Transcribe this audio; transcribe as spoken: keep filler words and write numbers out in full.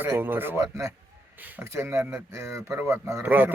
У нас. Приватне акціонерне е, приватна агрофірма.